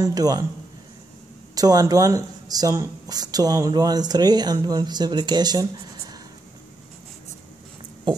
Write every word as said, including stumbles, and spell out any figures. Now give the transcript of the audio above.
And one, two and one, sum of two and one, three, and multiplication.